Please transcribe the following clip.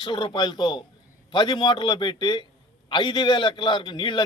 లక్షల రూపాయలతో 10 మోటార్లు పెట్టి 5,000 ఎకరాలకు నీళ్లు.